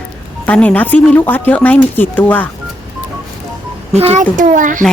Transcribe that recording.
ปันไหนนับซิมีลูกอ๊อดเยอะไหมมีกี่ตัว มีกี่ตัว ไหน